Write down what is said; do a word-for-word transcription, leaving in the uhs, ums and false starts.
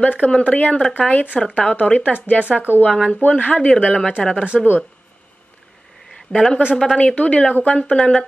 Kementerian terkait serta otoritas jasa keuangan pun hadir dalam acara tersebut. Dalam kesempatan itu dilakukan penanda.